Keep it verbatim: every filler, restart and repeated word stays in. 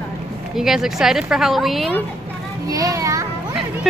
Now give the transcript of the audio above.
You guys excited for Halloween? Yeah.